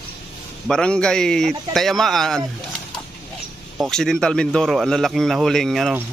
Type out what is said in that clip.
Barangay Tayamaan, Occidental Mindoro, ang lalaking nahuling ano.